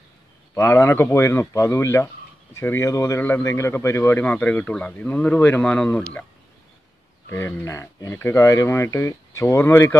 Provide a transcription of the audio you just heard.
പാടാനൊക്കെ പോയിരുന്നു. ഇപ്പം അതുമില്ല. ചെറിയ തോതിലുള്ള എന്തെങ്കിലുമൊക്കെ പരിപാടി മാത്രമേ കിട്ടുള്ളൂ. അതിൽ നിന്നൊരു വരുമാനമൊന്നുമില്ല. പിന്നെ എനിക്ക് കാര്യമായിട്ട് ചോർന്നൊലിക്കാൻ.